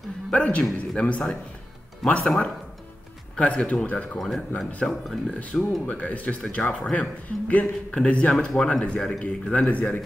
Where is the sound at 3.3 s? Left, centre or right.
Left.